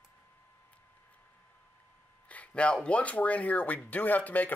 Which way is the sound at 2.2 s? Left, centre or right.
Centre.